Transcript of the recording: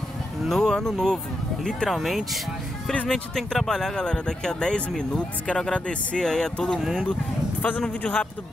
No ano novo, literalmente. Infelizmente eu tenho que trabalhar, galera, daqui a 10 minutos. Quero agradecer aí a todo mundo. Tô fazendo um vídeo rápido.